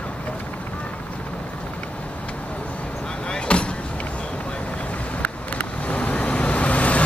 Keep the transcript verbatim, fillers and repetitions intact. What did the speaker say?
I, I seriously don't like.